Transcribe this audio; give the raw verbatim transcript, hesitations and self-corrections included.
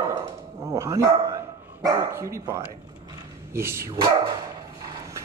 Oh, honey bun. You're a cutie pie. Yes, you are.